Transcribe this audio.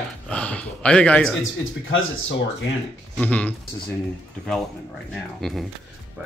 I think it's because it's so organic. This is in development right now. But.